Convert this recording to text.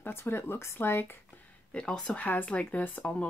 That's what it looks like. It also has like this almost